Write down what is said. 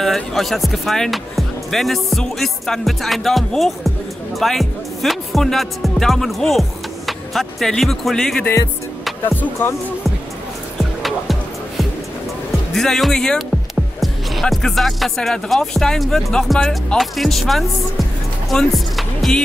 Euch hat es gefallen. Wenn es so ist, dann bitte einen Daumen hoch. Bei 500 Daumen hoch hat der liebe Kollege, der jetzt dazu kommt, dieser Junge hier, hat gesagt, dass er da draufsteigen wird, nochmal auf den Schwanz und